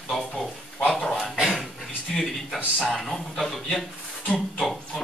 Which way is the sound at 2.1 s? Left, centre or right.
Centre.